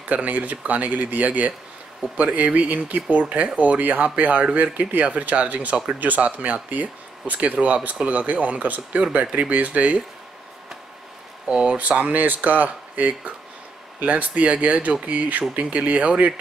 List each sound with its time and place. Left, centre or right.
0.0 s speech: right
11.4 s speech: right
12.0 s speech: right